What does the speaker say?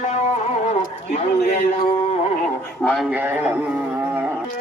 మంగళం మంగళం.